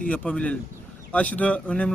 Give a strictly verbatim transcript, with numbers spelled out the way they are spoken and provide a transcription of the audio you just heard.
Yapabilelim. Aşıda önemli.